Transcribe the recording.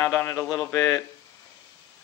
On it a little bit.